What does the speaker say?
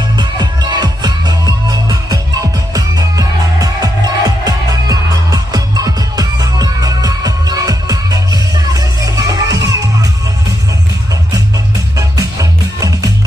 (no speech)